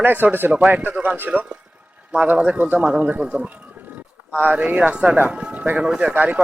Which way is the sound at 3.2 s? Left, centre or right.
Centre.